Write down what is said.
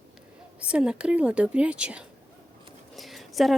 Все накрила добряче. Зараз.